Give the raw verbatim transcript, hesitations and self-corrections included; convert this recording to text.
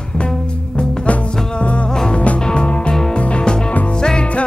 Not so long. Satan.